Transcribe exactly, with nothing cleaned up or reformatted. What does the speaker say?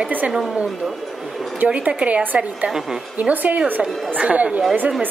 Metes en un mundo. Yo ahorita creé a Sarita y no se ha ido Sarita, sigue allí. A veces me